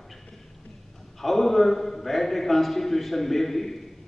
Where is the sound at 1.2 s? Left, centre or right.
Centre.